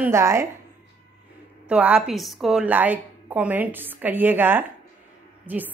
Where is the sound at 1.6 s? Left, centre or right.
Centre.